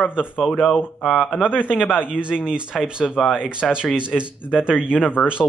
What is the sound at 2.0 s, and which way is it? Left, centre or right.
Speech, right.